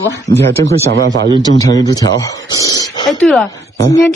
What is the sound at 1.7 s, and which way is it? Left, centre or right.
A man's voice, centre.